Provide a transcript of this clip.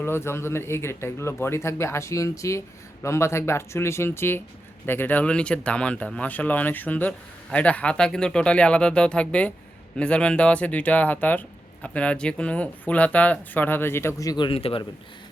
হলো জমজমের এই গ্রেডটা, এগুলো বডি থাকবে 80 ইঞ্চি, লম্বা থাকবে 48 ইঞ্চি। দেখেন এটা হলো নিচের দামানটা, মাশাআল্লাহ অনেক সুন্দর। আর এটা হাতা কিন্তু টোটালি আলাদা দেওয়া থাকবে, মেজারমেন্ট দেওয়া আছে দুইটা হাতার, আপনারা যে কোনো ফুল হাতা শর্ট হাতা যেটা খুশি করে নিতে পারবেন।